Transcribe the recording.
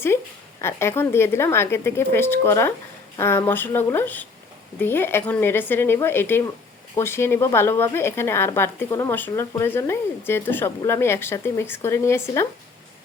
আর এখন দিয়ে দিলাম আগে থেকে পেস্ট করা মশলাগুলো দিয়ে এখন নেড়ে চেড়ে নিব। এটাই কষিয়ে নিব ভালোভাবে। এখানে আর বাড়তি কোনো মশলার প্রয়োজন নেই, যেহেতু সবগুলো আমি একসাথে মিক্স করে নিয়েছিলাম।